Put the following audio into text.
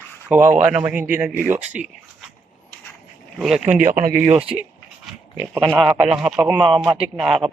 Kawawa naman hindi nagyoyosi. Tulad ko, hindi ako nagyoyosi. Kaya pag nakakalanghap ako mga kamatik, nakaka.